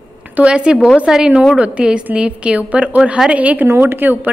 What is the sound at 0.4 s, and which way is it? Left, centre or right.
A woman's voice, centre.